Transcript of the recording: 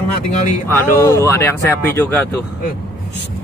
Tingali. Aduh, ada yang selfie juga tuh.